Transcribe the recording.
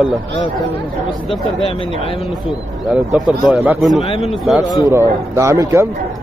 ولا؟ آه تمام، بس الدفتر ضايع مني، معايا منه صوره. يعني الدفتر ضايع معاك منه؟ معايا منه صورة. معاك صوره. آه، ده عامل كام؟